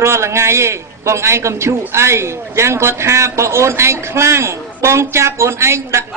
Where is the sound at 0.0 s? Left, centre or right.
Right.